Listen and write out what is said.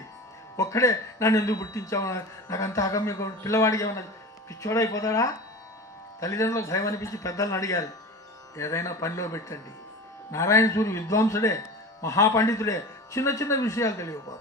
ఒక్కడే నన్ను ఎందుకు పుట్టించావు, నాకు అంత అగమ్య పిల్లవాడికి ఏమన్నా పిచ్చోడైపోతాడా? తల్లిదండ్రులకు భయం అనిపించి పెద్దలను అడిగారు, ఏదైనా పనిలో పెట్టండి. నారాయణ సూరి విద్వాంసుడే, మహాపండితుడే, చిన్న చిన్న విషయాలు తెలియవు బాబు.